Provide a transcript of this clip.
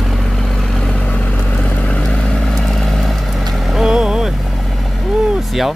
โอ้ย อู้ เสียว